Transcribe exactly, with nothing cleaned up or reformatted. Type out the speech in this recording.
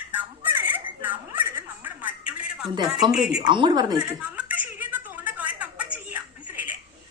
നമ്മള് നമ്മള് നമ്മള് മറ്റുള്ളവരെ എന്താ F M radio? അങ്ങോട്ട് പറഞ്ഞേക്ക്. നമുക്ക് ശരിയെന്ന് തോന്നുന്ന കാര്യം നമ്മൾ ചെയ്യാം, മനസ്സിലായില്ലേ?